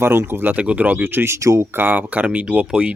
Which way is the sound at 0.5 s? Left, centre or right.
Right.